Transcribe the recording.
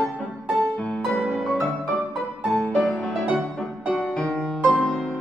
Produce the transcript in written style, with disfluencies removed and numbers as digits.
(no speech)